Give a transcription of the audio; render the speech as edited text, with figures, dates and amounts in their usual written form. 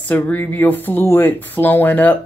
Cerebral fluid flowing up.